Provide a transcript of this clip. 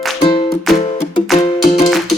(no speech)